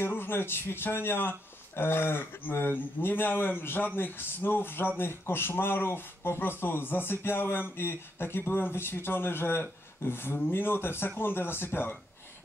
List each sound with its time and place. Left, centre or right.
0.0 s speech: left